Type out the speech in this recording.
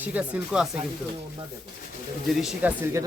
ঋষিকা সিল্কও আছে কিন্তু, এই যে ঋষিকা সিল্ক, এটা।